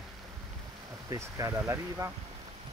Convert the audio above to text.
A pesca dalla riva.